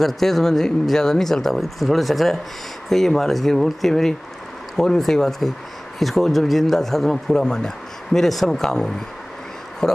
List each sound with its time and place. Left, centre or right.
0.0 s speech: centre